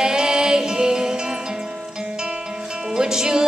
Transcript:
Here? Would you?